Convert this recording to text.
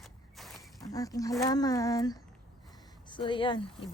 Ang aking halaman. So, ayan.